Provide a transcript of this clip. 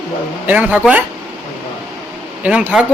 এখানে থাকো, হ্যাঁ, এখানে থাকো।